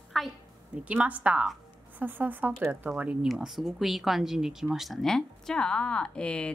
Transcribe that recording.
はい、できました。さささとやった割にはすごくいい感じにできましたね。じゃあ、